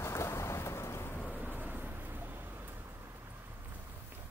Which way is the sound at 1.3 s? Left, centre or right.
Right.